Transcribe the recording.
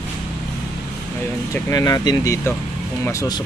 Ngayon, check na natin dito kung masusupport.